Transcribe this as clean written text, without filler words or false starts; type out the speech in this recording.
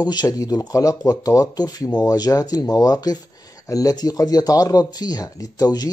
شديد القلق والتوتر في مواجهة المواقف التي قد يتعرض فيها للتوجيه.